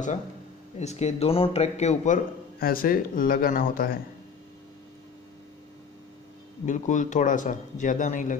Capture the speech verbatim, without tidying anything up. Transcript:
सा इसके दोनों ट्रैक के ऊपर ऐसे लगाना होता है, बिल्कुल थोड़ा सा, ज़्यादा नहीं लगा।